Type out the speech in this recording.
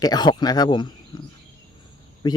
แกะออกนะครับผม วิธี